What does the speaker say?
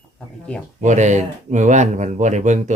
กับไอ้แก้ว บ่ได้มื้อวานเพิ่นบ่ได้เบิ่งต